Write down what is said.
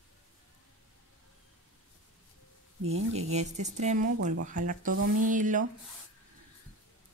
Bien, llegué a este extremo, vuelvo a jalar todo mi hilo.